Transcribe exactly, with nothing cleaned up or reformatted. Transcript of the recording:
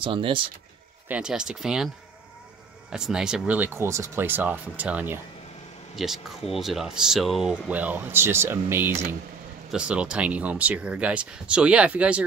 On this fantastic fan. That's nice. It really cools this place off, I'm telling you. It just cools it off so well. It's just amazing, this little tiny home here, guys. So yeah, if you guys are